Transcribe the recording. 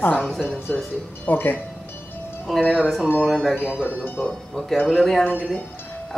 Sentence വെച്ച് അങ്ങനെ കുറേ സംഭവങ്ങൾ ഉണ്ടാക്കി ഞാൻ കൊടുക്കും. ഇപ്പോൾ വൊക്കാബുലറി ആണെങ്കിൽ.